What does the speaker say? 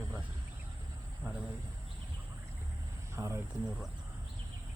പ്രാവശ്യം മരം മേടിക്കാം. 6500 രൂപ.